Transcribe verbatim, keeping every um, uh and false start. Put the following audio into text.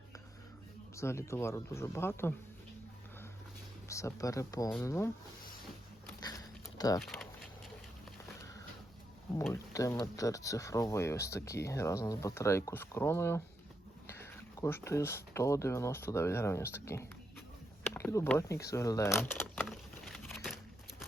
Взагалі товару дуже багато. Все переповнено. Так. Мультиметр цифровий ось такий разом з батарейкою, з кроною. Коштує сто дев'яносто дев'ять гривень ось такий. Такий добротненький виглядає.